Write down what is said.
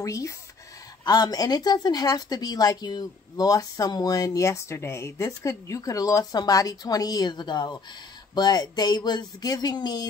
Grief. And it doesn't have to be like you lost someone yesterday. You could have lost somebody 20 years ago. But they was giving me